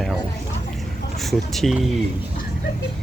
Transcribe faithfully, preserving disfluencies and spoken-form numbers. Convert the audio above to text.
ว ซุชี่